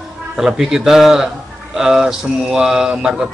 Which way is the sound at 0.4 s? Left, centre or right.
Centre.